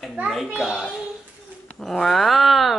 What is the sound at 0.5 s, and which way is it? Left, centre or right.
Speech, centre.